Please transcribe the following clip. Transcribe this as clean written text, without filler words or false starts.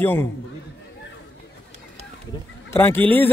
Tranquiliza.